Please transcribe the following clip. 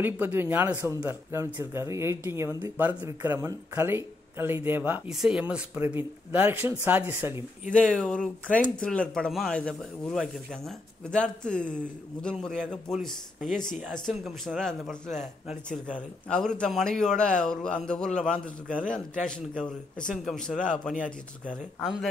ஒளிப்பதிவு ஞான சவுந்தர் கவனிச்சிருக்காரு. எடிட்டிங்கை வந்து பரத் விக்ரமன், கலை கலை தேவா, இசை MS Praveen, direction Saji Salim. இதை ஒரு கிரைம் த்ரில்லர் படமாக இதை உருவாக்கியிருக்காங்க. விதார்த்து முதல் முறையாக police AC assistant கமிஷனராக அந்த படத்தில் நடிச்சிருக்காரு. அவர் தன் மனைவியோட ஒரு அந்த ஊரில் வாழ்ந்துட்டு இருக்காரு. அந்த ஸ்டேஷனுக்கு அவர் அசிஸ்டன்ட் கமிஷனராக பணியாற்றிட்டு இருக்காரு. அந்த